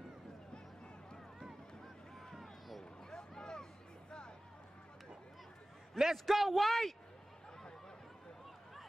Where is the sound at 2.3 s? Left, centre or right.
Centre.